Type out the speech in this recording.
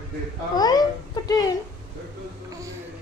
ओए पटेल।